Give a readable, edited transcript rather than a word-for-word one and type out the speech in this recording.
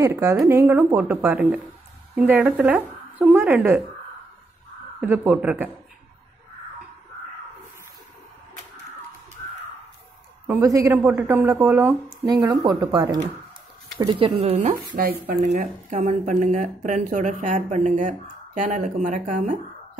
இருக்காது. நீங்களும் போட்டு பாருங்கள். இந்த இடத்துல சும்மா ரெண்டு இது போட்டிருக்கேன். ரொம்ப சீக்கிரம் போட்டுட்டோம்ல கோலம். நீங்களும் போட்டு பாருங்கள். பிடிச்சிருந்ததுன்னா லைக் பண்ணுங்கள், கமெண்ட் பண்ணுங்கள், ஃப்ரெண்ட்ஸோட ஷேர் பண்ணுங்கள். சேனலுக்கு மறக்காமல்.